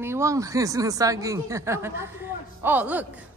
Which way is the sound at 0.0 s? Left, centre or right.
Centre.